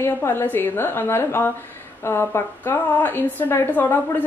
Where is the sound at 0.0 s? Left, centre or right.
Left.